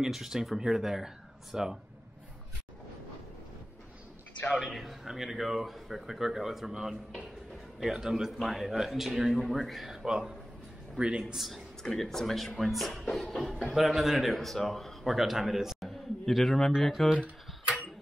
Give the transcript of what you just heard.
Interesting from here to there, so. Chowdy. I'm gonna go for a quick workout with Ramon. I got done with my engineering homework. Well, readings. It's gonna get me some extra points. But I have nothing to do, so workout time it is. You did remember your code?